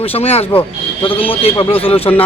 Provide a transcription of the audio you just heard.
সময় আসবো যতক্ষণ মধ্যে এই প্রবলেম সলিউশন না।